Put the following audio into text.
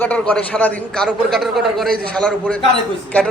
কাটার করে সারাদিন, কার উপর কাটার কাটার করে? এই যে শালার উপরে। কারে কইছে? ক্যাটার।